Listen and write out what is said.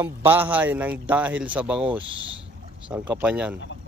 Ang bahay ng dahil sa bangus. Saan ka pa niyan?